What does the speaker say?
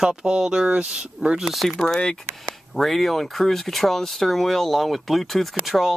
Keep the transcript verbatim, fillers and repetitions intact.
Cup holders, emergency brake, radio and cruise control on the steering wheel, along with Bluetooth control.